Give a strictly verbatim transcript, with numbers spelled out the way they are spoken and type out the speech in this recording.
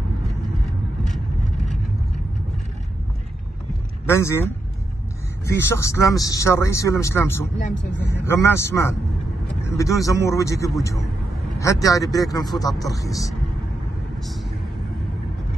بنزين. في شخص لامس الشارع الرئيسي ولا مش لامسه؟ لامسه. غماس شمال بدون زمور، وجهك بوجهه. هدي على ال brake لنفوت على الترخيص.